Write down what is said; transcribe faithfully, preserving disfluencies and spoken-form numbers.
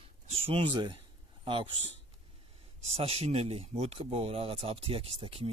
სუნზე აქვს საშინელი მოტკბო რაღაც აფთიაქის და.